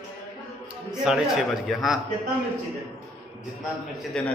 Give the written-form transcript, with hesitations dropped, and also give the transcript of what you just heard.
6:30 बज गया। हाँ, कितना मिर्ची देना? जितना मिर्ची देना।